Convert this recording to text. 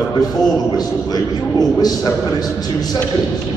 Before the whistle blew, you were always 7 minutes and 2 seconds.